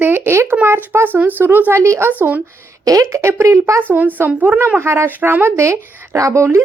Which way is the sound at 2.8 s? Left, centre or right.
Right.